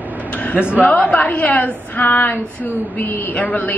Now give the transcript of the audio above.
This is what I like. Nobody has time to be in